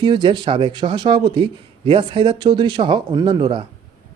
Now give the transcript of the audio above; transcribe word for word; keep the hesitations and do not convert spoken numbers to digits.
ইউজের সাবেক সহসভাপতি রিয়াজ হায়দার চৌধুরী সহ অন্যান্যরা।